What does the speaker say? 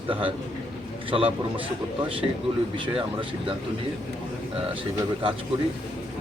হয়, সলা পরামর্শ করতে হয়, সেইগুলি বিষয়ে আমরা সিদ্ধান্ত নিয়ে সেইভাবে কাজ করি।